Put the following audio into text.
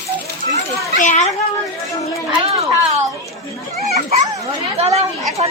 চলো এখন।